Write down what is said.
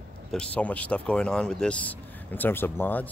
There's so much stuff going on with this in terms of mods.